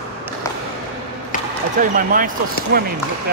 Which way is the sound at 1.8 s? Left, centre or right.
Right.